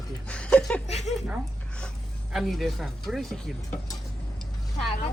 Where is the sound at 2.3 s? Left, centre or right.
Centre.